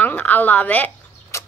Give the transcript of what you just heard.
I love it.